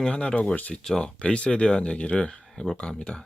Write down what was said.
하나라고 할 수 있죠. 베이스에 대한 얘기를 해볼까 합니다.